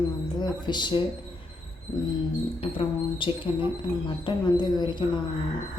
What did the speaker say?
வந்து ஃபிஷ்ஷு, அப்புறம் chicken, mutton வந்து இது வரைக்கும் நான்.